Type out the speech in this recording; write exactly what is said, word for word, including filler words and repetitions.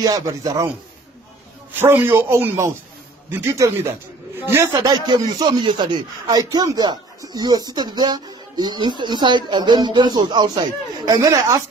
Here, but it's around. From your own mouth. Didn't you tell me that? Yesterday I came, you saw me yesterday. I came there. You were seated there in- inside, and then Dennis was outside. And then I asked.